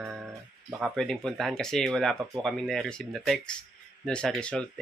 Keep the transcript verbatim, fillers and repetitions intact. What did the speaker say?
Baka pwedeng puntahan kasi wala pa po kami na-receive na text doon sa result.